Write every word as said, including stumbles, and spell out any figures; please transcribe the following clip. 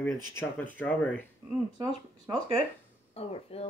Maybe it's chocolate strawberry. Mm, smells, smells good. Overfilled.